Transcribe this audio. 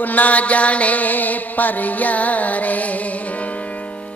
ना जाने पर यारे।